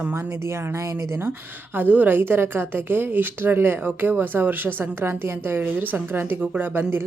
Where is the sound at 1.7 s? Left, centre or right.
Right.